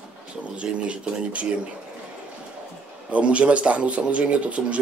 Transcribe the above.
Samozřejmě, že to není příjemný. Jo, můžeme stáhnout samozřejmě to, co můžeme.